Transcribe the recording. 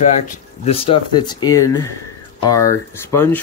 Fact, the stuff that's in our sponge